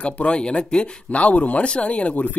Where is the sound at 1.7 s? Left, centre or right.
Left.